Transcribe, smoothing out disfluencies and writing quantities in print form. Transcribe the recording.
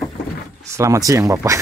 Selamat siang, Bapak.